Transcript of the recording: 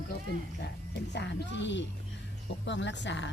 ก็เป็นศาลที่ ปกป้องรักษา